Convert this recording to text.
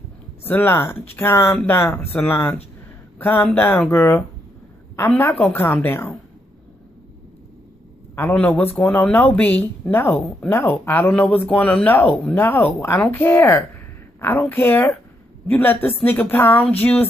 Solange, calm down, Solange. Calm down, girl. I'm not going to calm down. I don't know what's going on. No, B. No, no. I don't know what's going on. No, no. I don't care. I don't care. You let this nigga pound you.